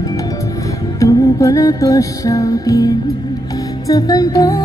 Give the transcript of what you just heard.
读过了多少遍这份。